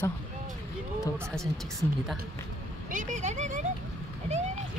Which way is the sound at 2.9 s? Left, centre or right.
Right.